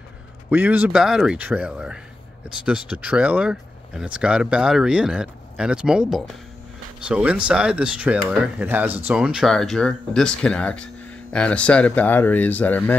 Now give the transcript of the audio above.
We use a battery trailer. It's just a trailer and it's got a battery in it and it's mobile. So inside this trailer, it has its own charger, disconnect, and a set of batteries that are meant